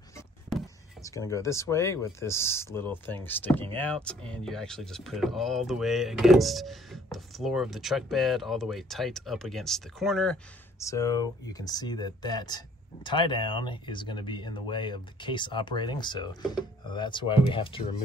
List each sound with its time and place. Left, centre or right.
0.5 s a sound: centre
1.0 s speech: centre
10.8 s speech: centre